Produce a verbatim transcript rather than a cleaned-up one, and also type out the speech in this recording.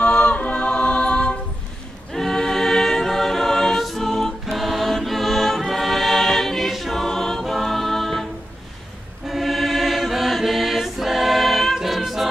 Överallt suckar vår människobarn. Över de släkten.